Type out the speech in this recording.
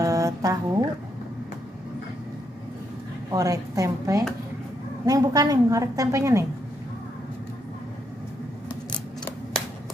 Tahu, orek tempe. Neng bukan neng, orek tempenya neng.